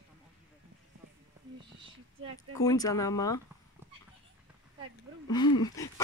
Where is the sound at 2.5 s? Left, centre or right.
Centre.